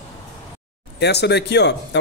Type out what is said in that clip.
Essa daqui, ó,